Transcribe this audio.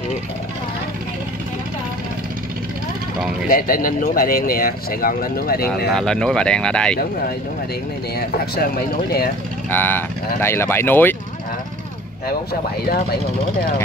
Còn để lên núi Bà Đen nè, Sài Gòn lên núi Bà Đen nè. Là lên núi Bà Đen là đây. Đúng rồi, núi Bà Đen đây nè, Thất Sơn bảy núi nè. À, đây là bảy núi. 2467 đó, bảy ngọn núi thấy không?